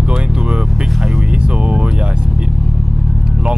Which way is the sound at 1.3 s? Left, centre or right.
Right.